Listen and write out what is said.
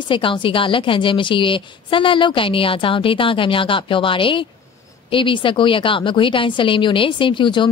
စစ်ကောင်စီကလက်ခံခြင်းမရှိ၍ဆက်လက်လုပ်ကိုင်နေရကြောင်းဒေသခံများကပြောပါတယ်။ AB 19ရက်ကမကွေးတိုင်းစလင်းမြို့နယ်စင်ဖြူကျွန်း